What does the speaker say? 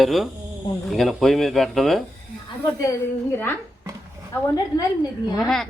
ఇంకా పొయ్యి మీద పెట్టడమే. అది కూడా ఇంగిరా.